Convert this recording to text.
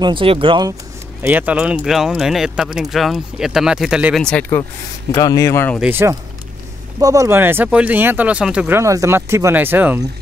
हुन्छ यो ग्राउन्ड, यहाँ तल पनि ग्राउन्ड होइन, यता पनि ग्राउन्ड, यता माथि त लेभेन साइडको ग्राउन्ड निर्माण हुँदैछ। बबल बनाएछ। पहिले त यहाँ तलसम्म थियो ग्राउन्ड, अहिले त माथि बनाएछ।